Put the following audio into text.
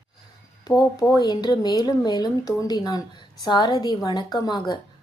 போ போ என்று மேலும் மேலும் தூண்டினான் சாரதி வணக்கமாக.